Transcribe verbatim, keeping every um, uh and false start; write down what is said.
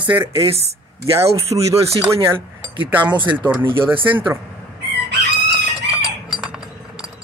Hacer es, ya obstruido el cigüeñal, quitamos el tornillo de centro.